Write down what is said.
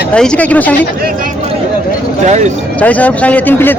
हिची काय किंमत सांगली? 40. 40,000 रुपये सांगली. तीन पिले.